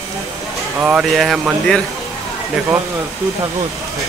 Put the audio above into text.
और यह है मंदिर, देखो।